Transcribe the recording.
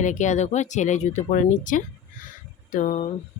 ছেলেকে দেখো, ছেলে জুতো পরে নিচ্ছে। তো।